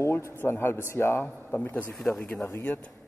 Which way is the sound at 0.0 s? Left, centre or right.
Left.